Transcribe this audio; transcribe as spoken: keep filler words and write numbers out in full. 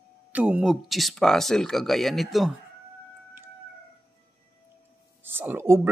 Two move chess puzzle kagaya nito. Sa loob.